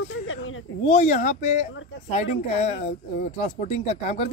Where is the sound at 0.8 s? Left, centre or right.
Left.